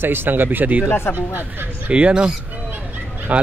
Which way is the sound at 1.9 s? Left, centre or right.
Right.